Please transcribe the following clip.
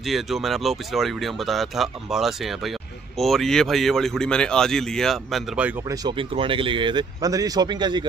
जी है जो मैंने आप लोगों को पिछले वाली वीडियो में बताया था, अम्बाड़ा से है भाई। और ये भाई ये वाली हुडी मैंने आज ही लिया, महेंद्र भाई को अपने शॉपिंग करवाने के लिए गए थे। महेंद्र ये शॉपिंग कैसी?